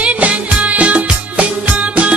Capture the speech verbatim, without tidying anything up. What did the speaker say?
ने गाया। जिंदाबाद।